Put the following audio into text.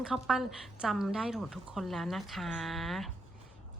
ข้าวปั้นจำได้หมดทุกคนแล้วนะคะ